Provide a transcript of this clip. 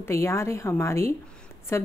तैयार है हमारी सब्जी।